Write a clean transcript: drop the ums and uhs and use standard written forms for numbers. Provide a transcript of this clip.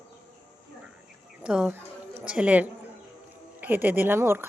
তো ছেলের খেতে দিলাম, ওর।